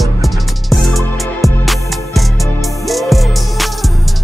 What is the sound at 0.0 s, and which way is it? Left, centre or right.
Music, centre.